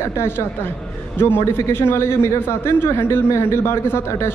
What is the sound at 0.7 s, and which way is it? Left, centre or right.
A woman's voice, left.